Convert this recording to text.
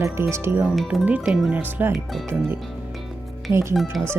టేస్టీగా ఉంటుంది. 10 మినిట్స్లో అయిపోతుంది. Making process.